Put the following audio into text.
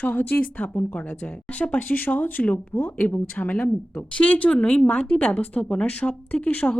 সহজেই স্থাপন করা যায়, পাশাপাশি সহজলভ্য এবং ঝামেলা মুক্ত। সেই জন্যই মাটি ব্যবস্থাপনার সব থেকে সহজ।